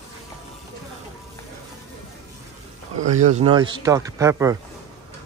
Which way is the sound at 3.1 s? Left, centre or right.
Right.